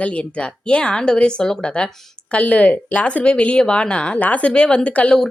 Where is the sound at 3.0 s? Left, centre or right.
Left.